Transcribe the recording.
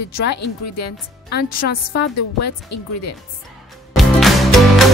The dry ingredients and transfer the wet ingredients.